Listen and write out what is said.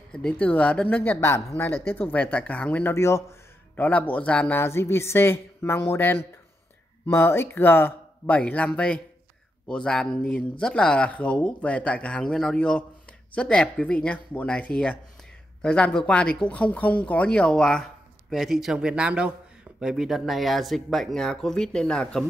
Đến từ đất nước Nhật Bản, hôm nay lại tiếp tục về tại cửa hàng Nguyên Audio. Đó là bộ dàn JVC mang model MXG75V. Bộ dàn nhìn rất là gấu về tại cửa hàng Nguyên Audio, rất đẹp quý vị nhé. Bộ này thì thời gian vừa qua thì cũng không có nhiều về thị trường Việt Nam đâu, bởi vì đợt này dịch bệnh Covid nên là cấm.